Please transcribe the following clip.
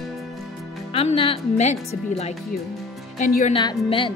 I'm not meant to be like you, and you're not meant